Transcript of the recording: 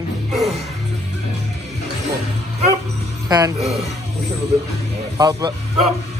10. Hold.